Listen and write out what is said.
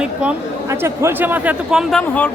অনেক কম। আচ্ছা, খলসা মাছ এত কম দাম হওয়ার।